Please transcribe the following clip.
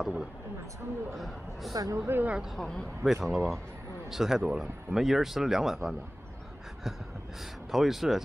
肚子。哎妈，呛死我了！我感觉我胃有点疼。胃疼了吧？嗯。吃太多了，我们一人吃了2碗饭呢。头一次。